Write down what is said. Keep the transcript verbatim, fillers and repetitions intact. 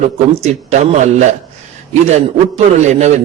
கொடுக்கும் திட்டம் அல்ல. இதன் உட்பொருள் என்னவென்றால்.